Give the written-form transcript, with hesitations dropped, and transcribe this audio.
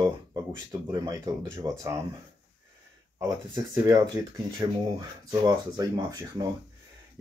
Pak už si to bude majitel udržovat sám. Ale teď se chci vyjádřit k něčemu, co vás zajímá všechno.